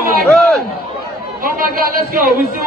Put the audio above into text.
Oh my God, let's go. We still.